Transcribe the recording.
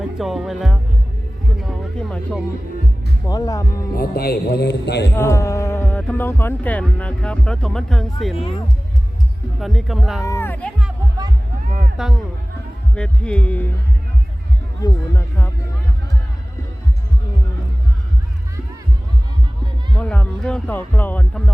จองไว้แล้ว พี่น้องที่มาชม หมอลำ เอาไต้พอยังไต้ ทำนองขอนแก่นนะครับประถมบันเทิงศิลป์ ตอนนี้กำลัง ตั้ง เวที อยู่นะครับ หมอลำเรื่องต่อกลอนทำนอง